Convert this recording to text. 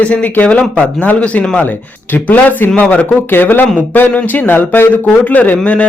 చేసింది కేవలం 14 సినిమాలే. RRR cinema వరకు కేవలం 30 నుంచి 45 కోట్ల.